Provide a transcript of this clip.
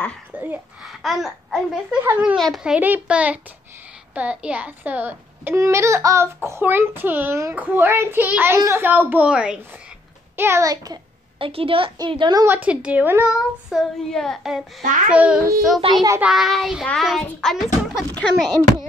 So, yeah. And I'm basically having a play date, but yeah, so in the middle of quarantine. Quarantine is so boring. Yeah, like you don't know what to do and all. So yeah, and bye. So Sophie, bye bye bye bye. So I'm just gonna put the camera in here.